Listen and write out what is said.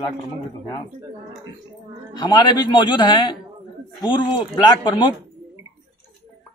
Block प्रमुख भी तो हैं। हमारे बीच मौजूद हैं पूर्व ब्लॉक प्रमुख।